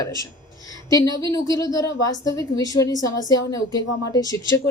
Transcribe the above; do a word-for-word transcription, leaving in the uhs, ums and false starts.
કરે છે. તે નવીન ઉકેલો દ્વારા વાસ્તવિક વિશ્વની સમસ્યાઓને ઉકેલવા માટે શિક્ષકો.